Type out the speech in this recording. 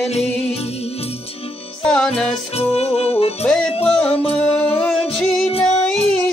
S-a născut pe pământ și ne-a